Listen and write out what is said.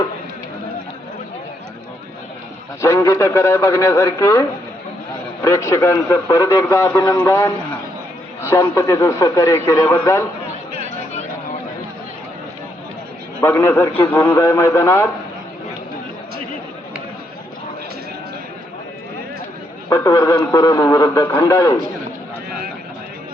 जंगी टक्कर आहे बघण्यासारखी. प्रेक्षकांचं परत एकदा अभिनंदन, शांततेचं सहकार्य केल्याबद्दल. बघण्यासारखी झुंज आहे मैदानात. पटवर्धन कुरोली विरुद्ध खंडाळे.